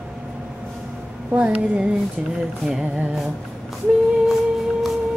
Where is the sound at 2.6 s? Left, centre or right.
Centre.